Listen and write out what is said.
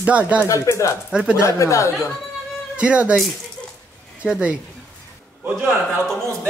Dá-lhe, dá-lhe. Dá-lhe pedrada. Dá-lhe pedrada, Dá-lhe pedrada, Jonathan. Tira daí. Tira daí. Ô, Jonathan, ela tomou uns